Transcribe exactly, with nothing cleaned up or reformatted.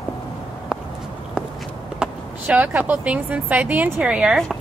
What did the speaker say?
Show a couple things inside the interior.